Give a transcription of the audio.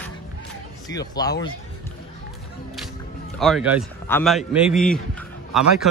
See the flowers? Alright guys, I might cut.